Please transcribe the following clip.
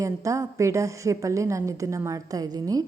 ಅಂತ ಪೇಡ ಶೇಪಲ್ಲಿ ನಾನು ಇದನ್ನು ಮಾಡ್ತಾ ಇದ್ದೀನಿ.